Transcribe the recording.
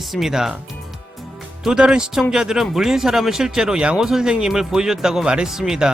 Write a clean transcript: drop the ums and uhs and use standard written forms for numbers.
또 다른 시청자들은 물린 사람은 실제로 양호 선생님을 보여줬다고 말했습니다.